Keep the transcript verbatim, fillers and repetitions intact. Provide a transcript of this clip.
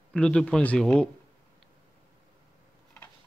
Le deux point zéro.